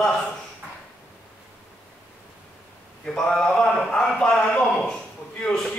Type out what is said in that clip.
Δάσος. Και παραλαμβάνω, αν παρανόμως ο κύριος